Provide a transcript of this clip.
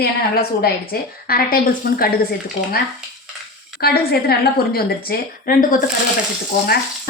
எண்ணெய் நல்லா சூடாயிடுச்சு. அரை டேபிள் ஸ்பூன் கடுகு சேர்த்துக்கோங்க. கடுகு சேர்த்து நல்லா பொரிஞ்சு வந்துருச்சு. 2 கொத்து கருவேப்பிலை சேர்த்துக்கோங்க.